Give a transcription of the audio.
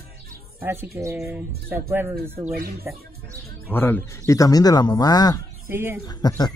Así que se acuerda de su abuelita. Órale. Y también de la mamá. Sí.